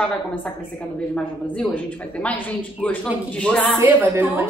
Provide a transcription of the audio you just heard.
Vai começar a crescer cada vez mais no Brasil, a gente vai ter mais gente gostando de chá. Você vai beber mais.